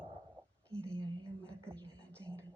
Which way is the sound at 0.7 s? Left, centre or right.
Centre.